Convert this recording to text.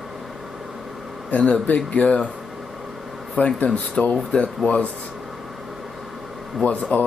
And a big Franklin stove that was